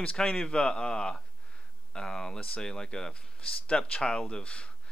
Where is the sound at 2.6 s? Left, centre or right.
Centre.